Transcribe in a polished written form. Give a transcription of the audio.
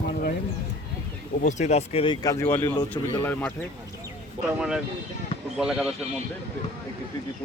উপস্থিত আজকের এই কাজী ওয়ালিউল্লাহ উচ্চ বিদ্যালয়ের মাঠে ফুটবল একাদশের মধ্যে একটি প্রীতি।